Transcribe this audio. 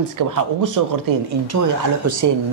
Waxaa ugu soo qorteen "Enjoy Cali Xuseen".